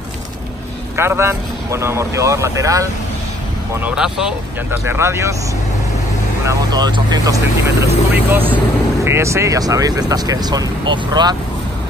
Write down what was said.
Cardan, monoamortiguador lateral, monobrazo, llantas de radios, una moto de 800 centímetros cúbicos, GS, ya sabéis, de estas que son off-road.